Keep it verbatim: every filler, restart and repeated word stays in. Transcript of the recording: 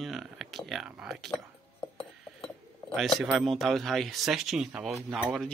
Aqui, aqui, ó. Aí você vai montar o raio certinho, tá bom? Na hora de